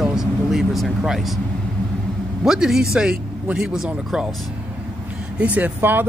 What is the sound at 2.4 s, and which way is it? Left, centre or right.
Speech, centre.